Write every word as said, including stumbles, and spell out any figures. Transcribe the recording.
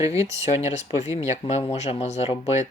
Привіт! Сьогодні розповім, як ми можемо заробити.